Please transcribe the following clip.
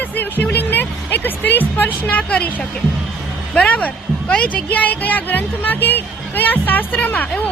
શિવલિંગને એક સ્ત્રી સ્પર્શ ના કરી શકે, બરાબર? કઈ જગ્યાએ, કયા ગ્રંથમાં કે કયા શાસ્ત્રમાં એવો